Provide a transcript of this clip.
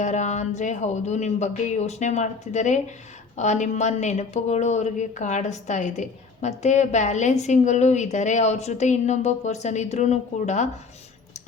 ಅಂದರೆ ಹೌದು, ನಿಮ್ಮ ಬಗ್ಗೆ ಯೋಚನೆ ಮಾಡ್ತಿದ್ದಾರೆ. ನಿಮ್ಮ ನೆನಪುಗಳು ಅವ್ರಿಗೆ ಕಾಡಿಸ್ತಾ ಇದೆ. ಮತ್ತು ಬ್ಯಾಲೆನ್ಸಿಂಗಲ್ಲೂ ಇದ್ದಾರೆ. ಅವ್ರ ಜೊತೆ ಇನ್ನೊಬ್ಬ ಪರ್ಸನ್ ಇದ್ರೂ ಕೂಡ.